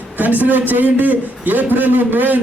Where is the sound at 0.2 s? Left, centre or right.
Right.